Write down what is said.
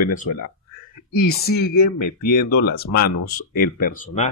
Venezuela. Y sigue metiendo las manos el personaje.